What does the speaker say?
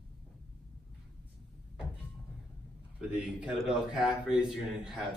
For the kettlebell calf raise, you're going to have